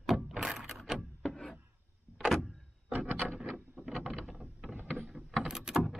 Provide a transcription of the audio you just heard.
(no speech)